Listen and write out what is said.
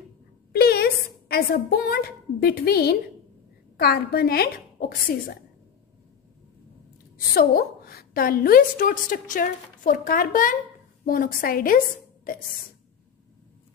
Place as a bond between carbon and oxygen. So the Lewis dot structure for carbon monoxide is this.